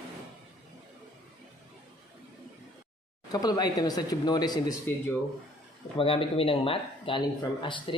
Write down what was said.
Couple of items that you've noticed in this video. Gumagamit kami ng mat galing from Astrid.